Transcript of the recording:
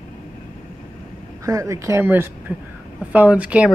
The phone's camera.